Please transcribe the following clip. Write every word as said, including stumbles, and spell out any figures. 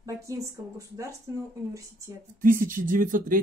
Бакинского государственного университета. В тысяча девятьсот третьем.